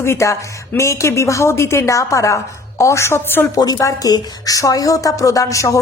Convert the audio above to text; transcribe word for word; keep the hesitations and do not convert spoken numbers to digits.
মেয়েকে বিবাহ দিতে না পারা অসচ্ছল পরিবারকে সহায়তা প্রদান সহ।